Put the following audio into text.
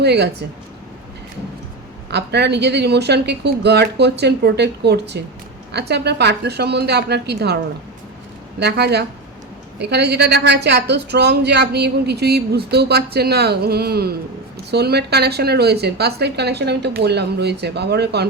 হয়ে গেছে। আপনারা নিজেদের ইমোশনকে খুব গার্ড করছেন, প্রোটেক্ট করছেন। আচ্ছা, আপনার পার্টনার সম্বন্ধে আপনার কি ধারণা, দেখা যাক। এখানে যেটা দেখা যাচ্ছে, এত স্ট্রং যে আপনি এখন কিছুই বুঝতেও পারছেন না। সোলমেট কানেকশানে রয়েছেন, past life connection আমি তো বললাম রয়েছে, বাবারের।